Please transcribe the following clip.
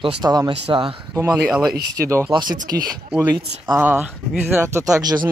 Dostávame sa pomaly, ale iste do klasických ulic a vyzerá to tak, že sme